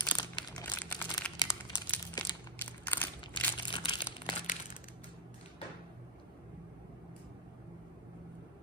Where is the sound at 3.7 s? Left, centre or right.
Left.